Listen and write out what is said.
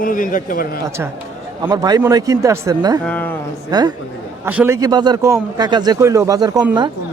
কোনোদিন থাকতে পারে না। আচ্ছা, আমার ভাই মনে হয় কিনতে আসছেন না? হ্যাঁ, আসলে কি বাজার কম? কাকা যে কইলো বাজার কম না?